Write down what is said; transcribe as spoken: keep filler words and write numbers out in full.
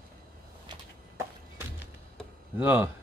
So.